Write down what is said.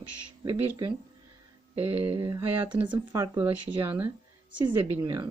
Ve bir gün hayatınızın farklılaşacağını siz de bilmiyormuşsunuz.